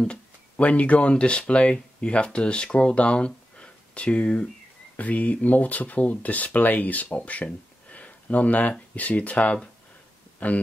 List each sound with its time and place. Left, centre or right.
0.6 s speech: left
7.9 s a sound: left
8.9 s speech: left